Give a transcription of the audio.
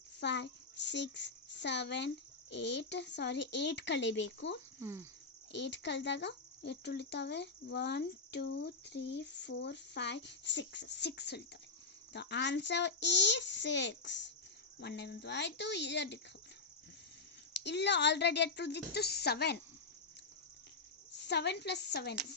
5, 6, 7, 8, sorry, 8 ಕಳಿಬೇಕು. 8 ಕಳೆದಾಗ ಎಷ್ಟು ಉಳಿತಾವೆ? 1, 2, 3, 4, 5, 6. 6 ಉಳಿತವೆ. The answer is 6. ಒಂದನೇದು ಆಯಿತು. ಎರಡಕ್ಕೆ ಹೋಗೋಣ. ಇಲ್ಲ, ಆಲ್ರೆಡಿ ಎಷ್ಟು ಉಳಿದಿತ್ತು? 7. 7 plus 7.